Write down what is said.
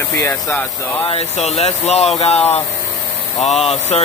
PSI. So all right, so let's log our